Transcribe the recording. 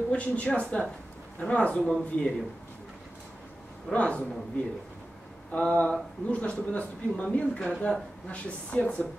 Очень часто разумом верим. Разумом верим. А нужно, чтобы наступил момент, когда наше сердце